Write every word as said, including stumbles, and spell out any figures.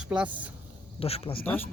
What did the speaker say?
Plus. দশ plus.